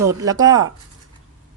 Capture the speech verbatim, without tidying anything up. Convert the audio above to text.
ดแล้วก็